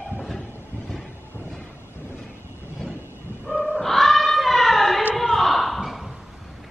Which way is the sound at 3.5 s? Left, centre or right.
Centre.